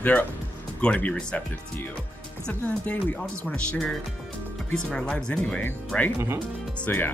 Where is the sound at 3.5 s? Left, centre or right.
Centre.